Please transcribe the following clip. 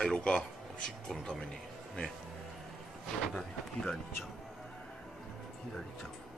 入ろうか。おしっこのために。ね。ひらりちゃん。ひらりちゃん。